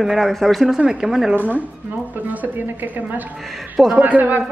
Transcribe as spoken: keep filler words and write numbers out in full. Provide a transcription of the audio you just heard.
Primera vez. A ver si no se me quema en el horno, ¿eh? No, pues no se tiene que quemar. Pues porque se va.